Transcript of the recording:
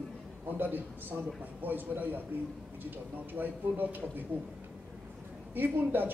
under the sound of my voice, whether you agree with it or not, you are a product of the home. Even that.